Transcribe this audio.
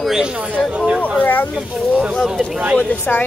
Circle around the bowl of the people with the sign.